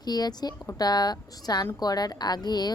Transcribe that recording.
আছে, ওটা স্নান করার আগে।